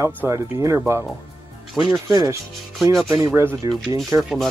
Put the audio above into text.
Outside of the inner bottle. When you're finished, clean up any residue, being careful not